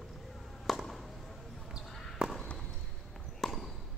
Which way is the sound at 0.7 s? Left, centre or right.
Centre.